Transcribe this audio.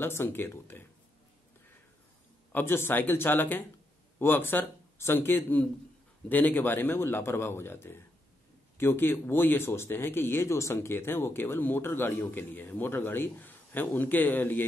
संकेत होते हैं। अब जो साइकिल चालक हैं वो अक्सर संकेत देने के बारे में वो लापरवाह हो जाते हैं, क्योंकि वो ये सोचते हैं कि ये जो संकेत हैं वो केवल मोटर गाड़ियों के लिए हैं, मोटर गाड़ी हैं उनके लिए।